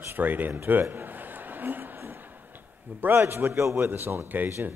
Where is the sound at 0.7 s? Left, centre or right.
Right.